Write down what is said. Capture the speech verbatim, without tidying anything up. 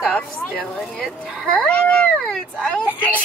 Stuff still, and it hurts. I was gonna